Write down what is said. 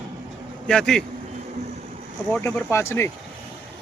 ત્યાંથી ward number 5ની.